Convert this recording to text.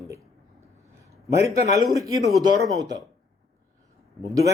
మరింత నలుగురికి నువ్వు దూరం అవుతావు. ముందు.